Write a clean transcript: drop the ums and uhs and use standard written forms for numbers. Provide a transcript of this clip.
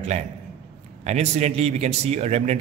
Gland. And incidentally, we can see a remnant